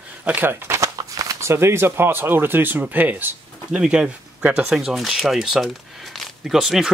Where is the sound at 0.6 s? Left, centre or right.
Right.